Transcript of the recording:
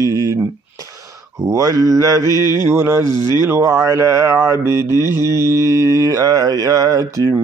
هو الذي ينزل على عبده آيات.